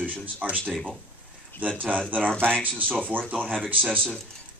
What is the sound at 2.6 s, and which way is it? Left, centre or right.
Speech, right.